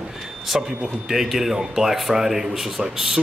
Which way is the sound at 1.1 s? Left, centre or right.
Centre.